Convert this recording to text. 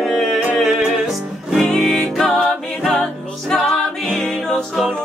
Y caminan los caminos con